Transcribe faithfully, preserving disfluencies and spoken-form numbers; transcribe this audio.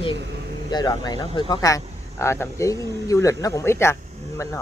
Nhiên giai đoạn này nó hơi khó khăn, à, thậm chí du lịch nó cũng ít à. Mình.